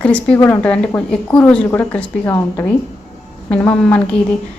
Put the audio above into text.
Crispy కూడా ఉంటుంది, అంటే కొంచెం ఎక్కువ రోజులు కూడా క్రిస్పీగా ఉంటుంది. మినిమం మనకి ఇది.